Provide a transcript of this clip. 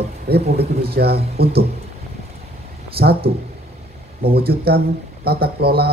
Republik Indonesia untuk 1. Mewujudkan tata kelola.